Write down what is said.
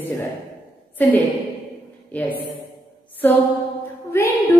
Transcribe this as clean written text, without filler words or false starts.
Festival, isn't it? Yes. So, when do